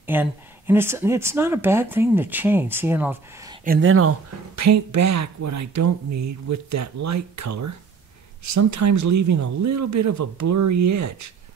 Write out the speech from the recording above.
And it's not a bad thing to change. See, and then I'll paint back what I don't need with that light color, sometimes leaving a little bit of a blurry edge.